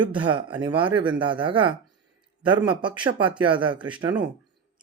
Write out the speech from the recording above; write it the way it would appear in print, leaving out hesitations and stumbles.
ಯುದ್ಧ ಅನಿವಾರ್ಯವೆಂದಾದಾಗ ಧರ್ಮ ಪಕ್ಷಪಾತಿಯಾದ ಕೃಷ್ಣನು.